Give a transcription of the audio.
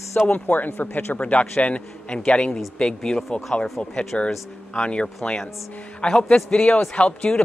So important for pitcher production and getting these big, beautiful, colorful pitchers on your plants. I hope this video has helped you to